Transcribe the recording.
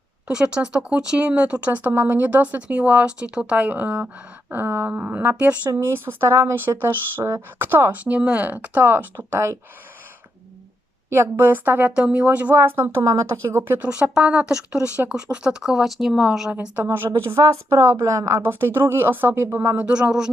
Tu się często kłócimy, tu często mamy niedosyt miłości, tutaj na pierwszym miejscu staramy się też ktoś, nie my, ktoś tutaj jakby stawia tę miłość własną. Tu mamy takiego Piotrusia Pana też, który się jakoś ustatkować nie może, więc to może być was problem, albo w tej drugiej osobie, bo mamy dużą różnicę.